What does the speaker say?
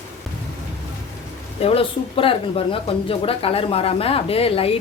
எவ்வளோ சூப்பராக இருக்குன்னு பாருங்கள். கொஞ்சம் கூட கலர் மாறாமல் அப்படியே லைட்.